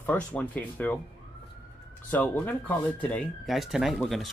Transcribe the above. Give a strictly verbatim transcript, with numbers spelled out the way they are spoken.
First one came through. So we're gonna call it today. Guys, tonight we're gonna